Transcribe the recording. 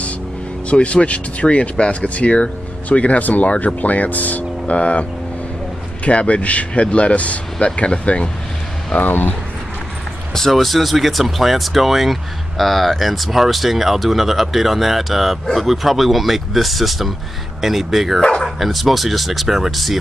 So we switched to 3-inch baskets here so we can have some larger plants, cabbage, head lettuce, that kind of thing. So as soon as we get some plants going and some harvesting, I'll do another update on that. But we probably won't make this system any bigger, and it's mostly just an experiment to see if